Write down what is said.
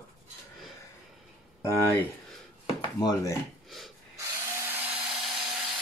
Ahí, molt bé.